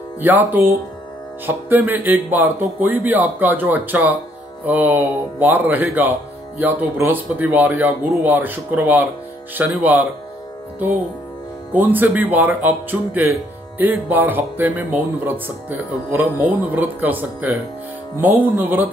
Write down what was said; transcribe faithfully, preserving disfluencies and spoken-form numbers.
या तो हफ्ते में एक बार, तो कोई भी आपका जो अच्छा वार रहेगा, या तो बृहस्पतिवार या गुरुवार, शुक्रवार, शनिवार, तो कौन से भी वार आप चुन के एक बार हफ्ते में मौन व्रत सकते मौन व्रत कर सकते हैं। मौन व्रत।